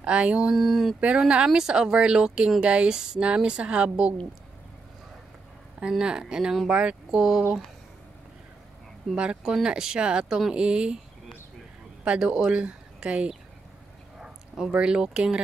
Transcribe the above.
Ayon, pero naami sa overlooking, guys, naami sa habog. Ana, anang barko. Barko na siya atong i paduol kay overlooking.